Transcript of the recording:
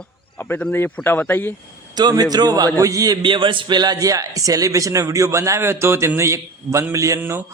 આપણે તમને એ ફોટા બતાવીએ. તો મિત્રો, વાઘોજીએ 2 વર્ષ પહેલાં જે સેલિબ્રેશનનો વિડીયો બનાવ્યો હતો, તેમનો એક 1 મિલિયનનો.